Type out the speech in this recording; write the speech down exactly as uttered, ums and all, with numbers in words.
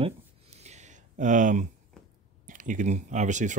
Um, you can obviously throw